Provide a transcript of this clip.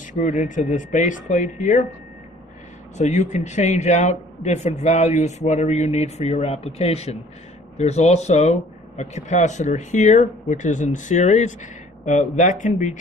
Screwed into this base plate here. So you can change out different values, whatever you need for your application. There's also a capacitor here, which is in series. That can be